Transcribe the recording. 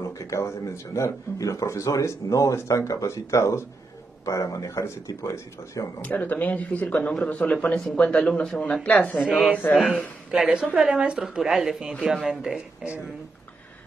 Los que acabas de mencionar. Y los profesores no están capacitados para manejar ese tipo de situación, ¿no? Claro, también es difícil cuando un profesor le pone 50 alumnos en una clase, ¿no? O sea, Sí, claro, es un problema estructural, definitivamente.